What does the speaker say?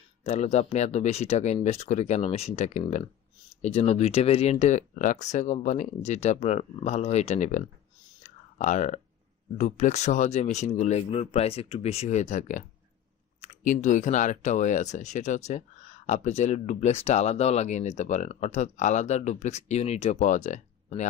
তাহলে তো আপনি এত বেশি টাকা ইনভেস্ট করে কেন মেশিনটা কিনবেন? এই জন্য দুইটা ভেরিয়েন্টে রাখছে কোম্পানি, যেটা আপনার ভালো হয় এটা নেবেন। আর ডুপ্লেক্স সহ যে মেশিনগুলো, এগুলোর প্রাইস একটু বেশি হয়ে থাকে, কিন্তু এখানে আরেকটা ওয়ে আছে, সেটা হচ্ছে আপনি চাইলে ডুপ্লেক্সটা আলাদাও লাগিয়ে নিতে পারেন, অর্থাৎ আলাদা ডুপ্লেক্স ইউনিটও পাওয়া যায়, মানে।